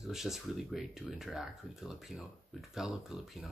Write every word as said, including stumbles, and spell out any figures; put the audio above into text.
It was just really great to interact with Filipino, with fellow Filipino.